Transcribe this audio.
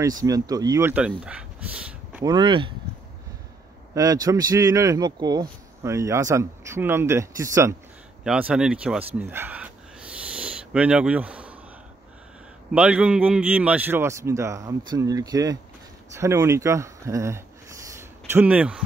있으면 또 2월달입니다. 오늘 점심을 먹고 야산 충남대 뒷산 야산에 이렇게 왔습니다. 왜냐고요? 맑은 공기 마시러 왔습니다. 아무튼 이렇게 산에 오니까 좋네요.